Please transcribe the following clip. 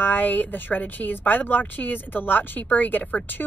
Buy the shredded cheese, buy the block cheese. It's a lot cheaper. You get it for 2